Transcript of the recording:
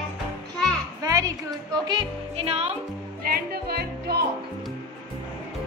Cat. Very good. Okay, Inam, learn the word dog.